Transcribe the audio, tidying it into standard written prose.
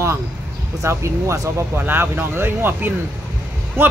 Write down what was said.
อง ผู้สาวปิ้นงัว สปป.ลาว พี่น้องเอ้ย งัวปิ้น งัว